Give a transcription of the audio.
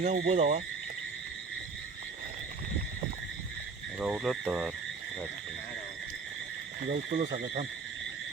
उभं जावा. रवलं तर. गवतलो सगळं, थांब.